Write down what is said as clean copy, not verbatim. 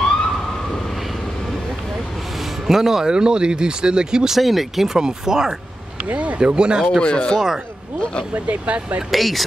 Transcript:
No, no, I don't know. Like he was saying, it came from afar. Yeah. They were going after from far. When they passed by Ace.